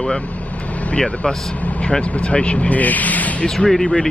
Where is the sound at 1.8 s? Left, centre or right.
Left.